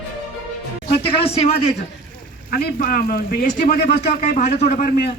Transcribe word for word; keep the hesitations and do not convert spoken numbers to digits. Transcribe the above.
प्रत्येकाला सेवा द्यायचं आणि एस टीमध्ये बसल्यावर काही भाडं थोडंफार मिळ.